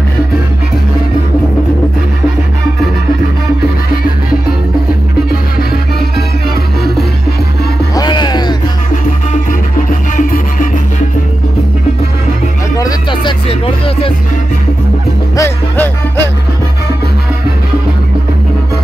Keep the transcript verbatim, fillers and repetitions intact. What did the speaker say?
El gordito sexy, el gordito sexy. Hey, hey, hey.